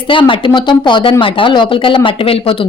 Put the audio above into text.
ఆ మట్టి మొత్తం పోదనమాట, లోపలికల్లా మట్టి వెళ్ళిపోతుంది.